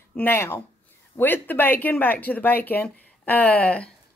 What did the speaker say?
Now, with the bacon, back to the bacon,